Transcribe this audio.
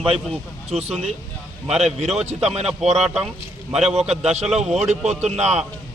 వైపు చూస్తుంది. మరి విరోచితమైన పోరాటం, మరి ఒక దశలో ఓడిపోతున్న.